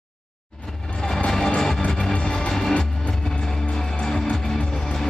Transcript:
(no speech)